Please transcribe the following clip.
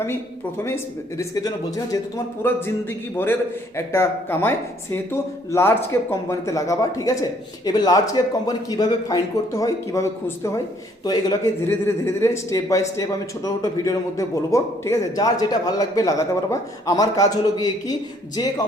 আমি প্রথমেই রিস্কের জন্য বলছি না, যেহেতু তোমার পুরো জিন্দিগি ভরের একটা কামাই, সেহেতু লার্জ ক্যাপ কোম্পানিতে লাগাবা, ঠিক আছে? এবার large cap company কীভাবে ফাইন্ড করতে হয়, কীভাবে খুঁজতে হয়, তো এগুলোকে ধীরে ধীরে ধীরে ধীরে step by step আমি ছোটো ছোটো ভিডিওর মধ্যে বলবো, ঠিক আছে? যার যেটা ভালো লাগবে লাগাতে পারবা। আমার কাজ হলো গিয়ে কি, যে